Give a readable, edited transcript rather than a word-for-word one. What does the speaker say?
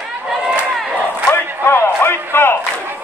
ほいっとほいっと。